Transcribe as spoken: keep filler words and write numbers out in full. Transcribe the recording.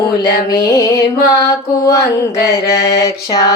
మూలమే మాకు అంగరక్ష.